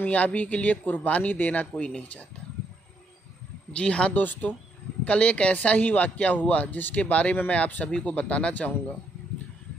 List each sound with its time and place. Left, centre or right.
0.0 s a man's voice: left
3.7 s a man's voice: centre